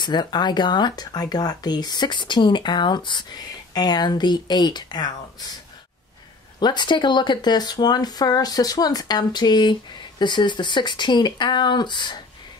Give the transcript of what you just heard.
That I got the 16 ounce and the 8 ounce. Let's take a look at this one first. This one's empty. This is the 16 ounce.